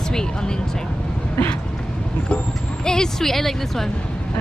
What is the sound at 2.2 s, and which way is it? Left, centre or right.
Speech, left.